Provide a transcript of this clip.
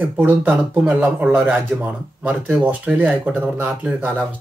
എപ്പോഴും തണുപ്പും വെള്ളം ഉള്ള രാജ്യമാണ്. മറിച്ച് ഓസ്ട്രേലിയ ആയിക്കോട്ടെ, നമ്മുടെ നാട്ടിലൊരു കാലാവസ്ഥ.